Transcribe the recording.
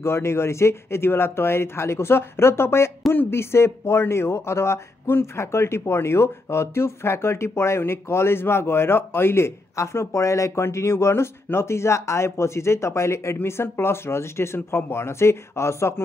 गर्ने गरी चाहिँ यति बेला तयारी थालेको छ। र तपाईँ कुन विषय पढ्ने हो अथवा कुन फ्याकल्टी पढ्ने हो, त्यो फ्याकल्टी पढाइ हुने कलेजमा गएर अहिले आफ्नो पढाइलाई कन्टिन्यू गर्नुहोस्। नतिजा आएपछि चाहिँ तपाईँले admission plus registration form भर्न चाहिँ सक्नु।